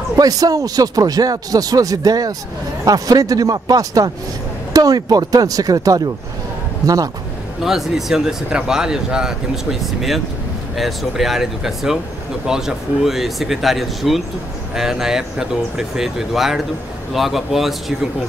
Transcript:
Quais são os seus projetos, as suas ideias à frente de uma pasta tão importante, secretário Nanaco? Nós, iniciando esse trabalho, já temos conhecimento sobre a área de educação, no qual já fui secretário adjunto na época do prefeito Eduardo. Logo após tive um